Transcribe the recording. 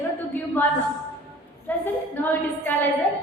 To give born. Present now it is called as a.